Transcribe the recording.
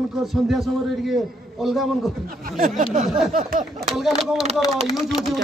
ସନ୍ଧ୍ୟା ସମୟରେ ଟିକେ ଅଲଗା ମାନଙ୍କର, ଅଲଗା ଲୋକମାନଙ୍କର ୟୁଜ୍ ହଉଛି।